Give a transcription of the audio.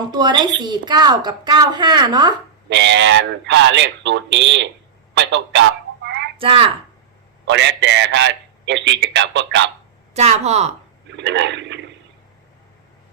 ตัวได้49กับ95เนาะ แมนถ้าเลขสูตรนี้ไม่ต้องกลับ จ้า ก็แล้วแต่ถ้า FC จะกลับก็กลับ จ้าพ่อ นะ